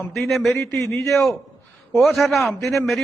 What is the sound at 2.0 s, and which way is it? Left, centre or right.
Speech, centre.